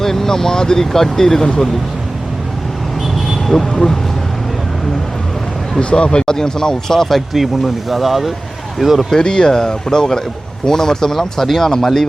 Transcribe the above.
என்ன மாதிரி கட்டி இருக்குன்னு சொல்லி. உஷா பார்த்தீங்கன்னு சொன்னால் உஷா ஃபேக்ட்ரி முன்னு நிற்குது. அதாவது இது ஒரு பெரிய புடவை கடை. போன வருஷமெல்லாம் சரியான மலிவு.